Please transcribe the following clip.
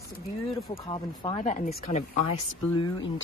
Beautiful carbon fiber and this kind of ice blue.